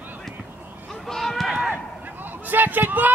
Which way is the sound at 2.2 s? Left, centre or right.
Right.